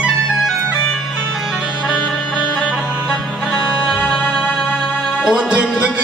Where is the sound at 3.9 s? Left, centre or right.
Centre.